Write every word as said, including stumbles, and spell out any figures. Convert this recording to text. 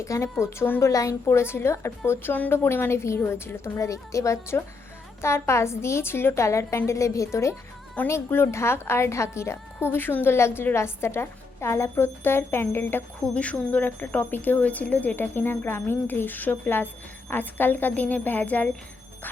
এখানে প্রচণ্ড লাইন পড়েছিল আর প্রচণ্ড পরিমাণে ভিড় হয়েছিল, তোমরা দেখতে পাচ্ছ। তার পাশ দিয়েই ছিল টালার প্যান্ডেলের ভেতরে অনেকগুলো ঢাক আর ঢাকিরা, খুবই সুন্দর লাগছিল রাস্তাটা। টালা প্রত্যয়ের প্যান্ডেলটা খুবই সুন্দর একটা টপিকে হয়েছিল, যেটা কিনা গ্রামীণ দৃশ্য প্লাস আজকালকার দিনে ভেজাল।